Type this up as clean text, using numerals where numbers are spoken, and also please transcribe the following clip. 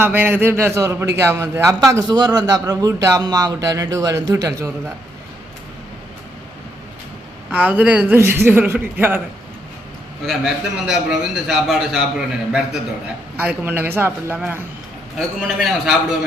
அப்போ எனக்கு தீட்டல் சோறு பிடிக்காம வந்து அப்பாவுக்கு சுகர் வந்த அப்புறம் வீட்டு அம்மா விட்ட நெடுவாலும் தீட்டல் சோறு தான். அதில் இருந்து தீட்டல் சோறு பிடிக்காது. அதான் வருத்தம் வந்த அப்புறம் இந்த சாப்பாடை சாப்பிட்ற நேரம் வருத்தத்தோட. அதுக்கு முன்னமே சாப்பிடலாமே. அதுக்கு முன்னமே நாங்கள் சாப்பிடுவோம்.